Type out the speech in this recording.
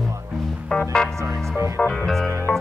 Fuck. And then they start expanding and expanding.